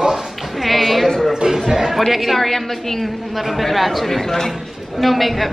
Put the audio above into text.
Hey. What are you eating? Sorry, I'm looking a little bit ratchet right now. No makeup.